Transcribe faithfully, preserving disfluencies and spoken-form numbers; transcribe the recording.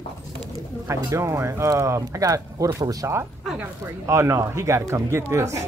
How you doing? Um, I got order for Rashad. I got it for you. Oh no, he got to come get this.